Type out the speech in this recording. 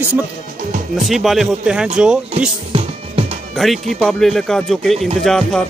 किस्मत नसीब वाले होते हैं जो इस घड़ी की पाबले का जो कि इंतजार था।